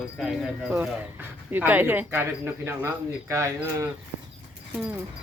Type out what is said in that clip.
ใกล้เฮือนเรา อยู่ใกล้ ไกลเป็นพี่น้องเนาะมันอยู่ใกล้เออ อืม